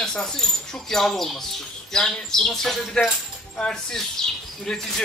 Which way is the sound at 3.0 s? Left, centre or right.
Centre.